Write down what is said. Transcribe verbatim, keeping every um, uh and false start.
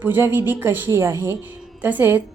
पूजाविधी कशी आहे, तसेच.